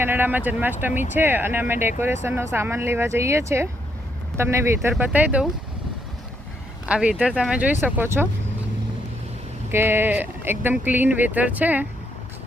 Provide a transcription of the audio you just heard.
કેનેડામાં જન્માષ્ટમી છે અને અમે ડેકોરેશનનો સામાન લેવા જઈએ છીએ. તમને વેધર બતાવી દઉં. આ વેધર તમે જોઈ શકો છો કે એકદમ ક્લીન વેધર છે.